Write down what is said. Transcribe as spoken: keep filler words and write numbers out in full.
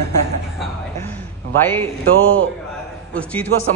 भाई। तो उस चीज़ को।